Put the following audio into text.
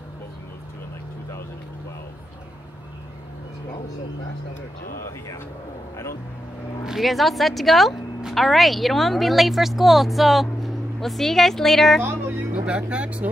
What we moved to in like 2012. It's growing so fast out there too. Yeah. I don't. You guys all set to go? All right, you don't want to be late for school, so we'll see you guys later. Follow you. No backpacks? No.